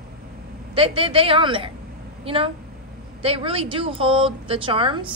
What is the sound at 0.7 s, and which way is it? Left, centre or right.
A woman's voice, centre.